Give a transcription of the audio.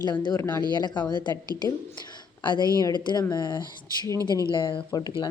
வந்து ஒரு 4 ஏலக்காய் வந்து தட்டிட்டு அதையும் எடுத்து நம்ம சீனி தண்ணியில் போட்டுக்கலாம்.